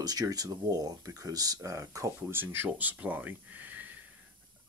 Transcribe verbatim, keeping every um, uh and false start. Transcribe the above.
It was due to the war because uh, copper was in short supply.